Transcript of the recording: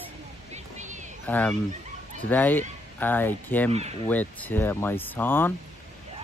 Today I came with my son.